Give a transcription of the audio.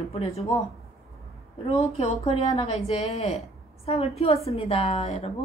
뿌려주고 이렇게 워커리아나가 이제 삭을 틔웠습니다, 여러분.